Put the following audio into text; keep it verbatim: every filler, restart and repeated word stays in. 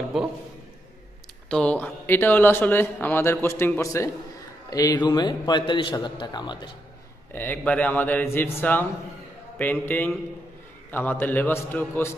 লাগবো। তো এটা হলো আসলে আমাদের কোস্টিং পড়ছে এই রুমে পঁয়তাল্লিশ হাজার টাকা আমাদের, একবারে আমাদের জিপসাম, পেন্টিং, আমাদের labour two cost.